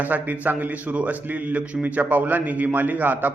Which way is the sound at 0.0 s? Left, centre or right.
Right.